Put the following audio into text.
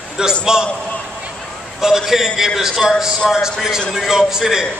This month, Brother King gave his historic speech in New York City.